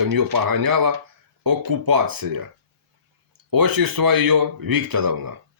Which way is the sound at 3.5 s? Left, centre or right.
Right.